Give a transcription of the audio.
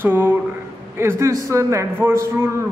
So is this an adverse rule?